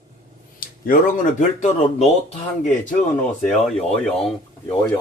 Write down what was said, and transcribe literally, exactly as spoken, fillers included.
요런 거는 별도로 노트 한 개 적어 놓으세요. 요용, 요용.